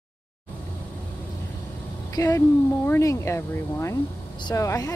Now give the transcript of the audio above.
Good morning, everyone. So I had